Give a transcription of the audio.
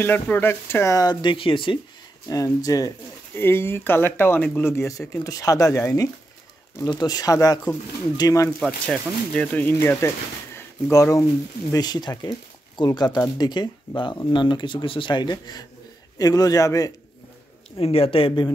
Similar product দেখিয়েছি যে এই কালারটাও অনেকগুলো গিয়েছে, কিন্তু সাদা যায়নি। মূলত সাদা খুব ডিমান্ড পাচ্ছে এখন, যেহেতু ইন্ডিয়াতে গরম বেশি থাকে, কলকাতার দিকে বা অন্যান্য কিছু কিছু সাইডে। এগুলো যাবে ইন্ডিয়াতে বিভিন্ন।